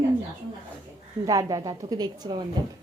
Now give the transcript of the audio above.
দা দা দা, তোকে দেখছি বাবান, দেখ।